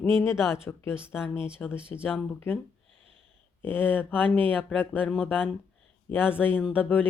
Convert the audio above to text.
Daha çok göstermeye çalışacağım bugün. Palmiye yapraklarımı ben yaz ayında böyle